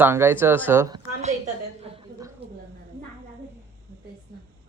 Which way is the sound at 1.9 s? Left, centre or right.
Right.